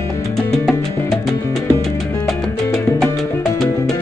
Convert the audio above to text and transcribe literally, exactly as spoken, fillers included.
(no speech)